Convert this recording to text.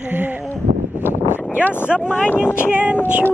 Nhớ giấc mai những chen.